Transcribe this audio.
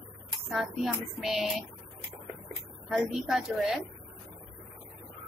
साथ ही हम इसमें हल्दी का जो है।